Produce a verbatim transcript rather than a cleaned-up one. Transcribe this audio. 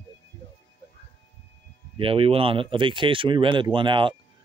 Yeah, we went on a vacation. We rented one out.